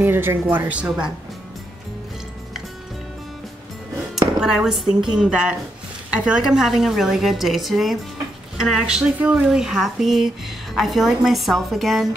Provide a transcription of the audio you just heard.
I need to drink water so bad. But I was thinking that I feel like I'm having a really good day today, and I actually feel really happy. I feel like myself again.